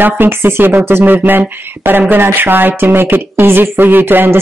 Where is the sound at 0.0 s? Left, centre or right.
Right.